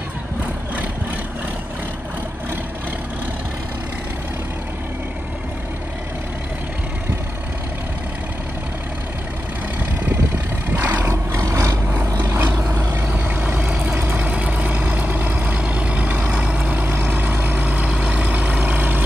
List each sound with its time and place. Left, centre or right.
10.7 s vehicle: right
11.1 s vehicle: right
11.9 s vehicle: right